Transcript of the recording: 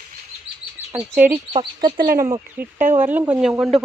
அந்த செடி பக்கத்தில் நம்ம கிட்ட வரலும் கொஞ்சம் கொண்டு.